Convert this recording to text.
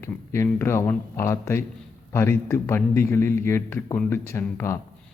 என்று அவன் பழத்தை பறித்து வண்டிகளில் ஏற்றிக் கொண்டு சென்றான்.